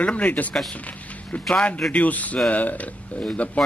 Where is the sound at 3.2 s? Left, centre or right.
Centre.